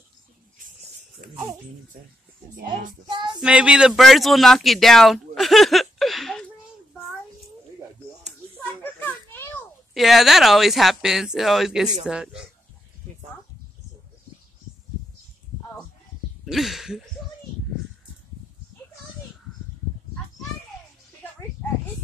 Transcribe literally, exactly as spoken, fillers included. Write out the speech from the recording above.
Yeah. Maybe the birds will knock it down. Yeah, that always happens. It always gets stuck. Oh.